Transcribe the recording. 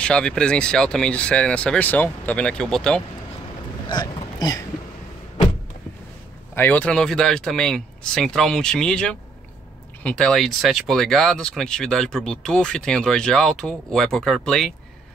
Chave presencial também de série nessa versão, tá vendo aqui o botão? Aí outra novidade também, central multimídia, com tela aí de 7 polegadas, conectividade por Bluetooth, tem Android Auto, o Apple CarPlay.